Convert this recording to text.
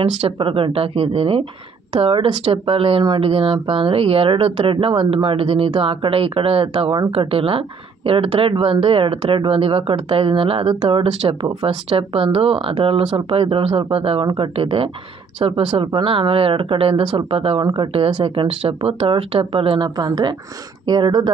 ಸ್ಟೆಪ್ಪಲ್ಲಿ ಗಂಟು ಹಾಕಿದ್ದೀನಿ. ಥರ್ಡ್ ಸ್ಟೆಪ್ಪಲ್ಲಿ ಏನು ಮಾಡಿದ್ದೀನಪ್ಪ ಅಂದರೆ ಎರಡು ಥ್ರೆಡ್ನ ಒಂದು ಮಾಡಿದ್ದೀನಿ. ಇದು ಆ ಕಡೆ ಈ ಕಡೆ ತಗೊಂಡು ಕಟ್ಟಿಲ್ಲ, ಎರಡು ಥ್ರೆಡ್ ಬಂದು ಎರಡು ಥ್ರೆಡ್ ಒಂದು ಇವಾಗ ಕಟ್ತಾ ಇದ್ದೀನಲ್ಲ, ಅದು third step. First step ಬಂದು ಅದರಲ್ಲೂ ಸ್ವಲ್ಪ ಇದರಲ್ಲೂ ಸ್ವಲ್ಪ ತಗೊಂಡು ಕಟ್ಟಿದ್ದೆ, ಸ್ವಲ್ಪ ಸ್ವಲ್ಪನ. ಆಮೇಲೆ ಎರಡು ಕಡೆಯಿಂದ ಸ್ವಲ್ಪ ತಗೊಂಡು ಕಟ್ಟಿದೆ second step. Third ಸ್ಟೆಪ್ಪಲ್ಲಿ ಏನಪ್ಪ ಅಂದರೆ ಎರಡು.